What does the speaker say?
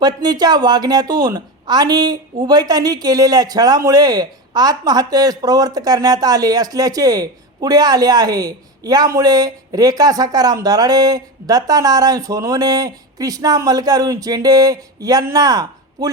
पत्नीच्या वागण्यातून आणि उभयतांनी केलेल्या छळामुळे आत्महत्येस प्रवृत्त करण्यात आले असल्याचे पुढे आले आहे. यामुळे रेखा सखाराम दराडे, दत्ता नारायण सोनवणे, कृष्णा मल्लिकार्जुन चेंडे यांना.